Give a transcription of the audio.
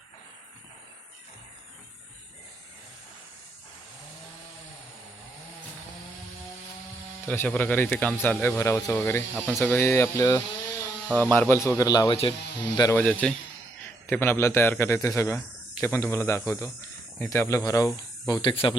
तर अशा प्रकारे इथे काम चालू आहे भरावाचं वगैरे. आपण सगळं हे आपलं मार्बल्स वगैरे लावायचे आहेत दरवाजाचे, ते पण आपल्याला तयार करायचं आहे सगळं, ते पण तुम्हाला दाखवतो. इथे आपलं भराव बहुतेक आपलं.